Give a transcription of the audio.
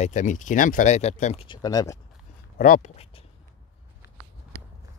Ejtem így ki, nem felejtettem ki, csak a nevet. Rapport.